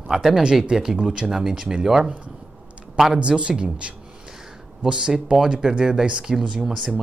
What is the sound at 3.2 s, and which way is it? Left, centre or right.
Speech, right.